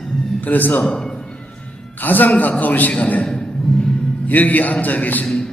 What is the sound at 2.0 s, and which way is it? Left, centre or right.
A man's voice, left.